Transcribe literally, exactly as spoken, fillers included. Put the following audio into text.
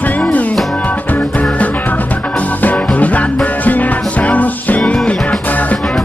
Machine. Machine, machine.